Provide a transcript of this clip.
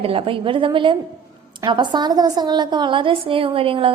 അപ്പോൾ ഇവർ തമ്മിൽ അവസാന ദിവസങ്ങളിലൊക്കെ വളരെ സ്നേഹവും കാര്യങ്ങളൊക്കെ.